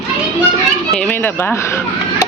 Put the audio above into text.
ఏమైందబ్బా?